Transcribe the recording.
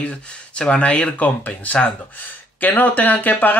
Se van a ir compensando. Que no tengan que pagar.